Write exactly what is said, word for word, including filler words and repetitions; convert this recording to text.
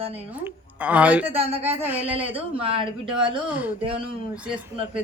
నేను అయితే దందకైతే వెళ్ళలేదు. మా ఆడబిడ్డ వాళ్ళు దేవుని చేసుకున్నారు.